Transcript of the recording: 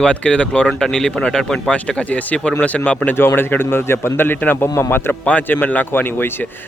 વાત કરીએ તો ક્લોરન્ટા નીલી પણ 18.5% છે. એસી ફોર્મ્યુલેશનમાં આપણને જોવા મળે છે ખેડૂત મિત્રો, જે 15 લીટરના પંપમાં માત્ર 5 ml નાખવાની હોય છે.